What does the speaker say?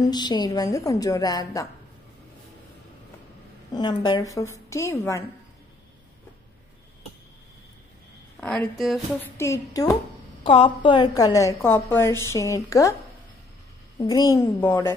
Shade வந்து கொஞ்சம் rare தான். நம்பர் 51. அடுத்து 52 copper colour, copper ஷேட்க்கு green border.